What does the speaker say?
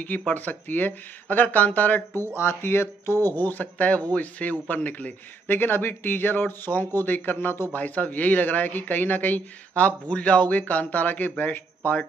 की पड़ सकती है। अगर कांतारा 2 आती है तो हो सकता है वो इससे ऊपर निकले, लेकिन अभी टीजर और सॉन्ग को देख करना तो भाई साहब यही लग रहा है कि कहीं ना कहीं आप भूल जाओगे कांतारा के बेस्ट पार्ट।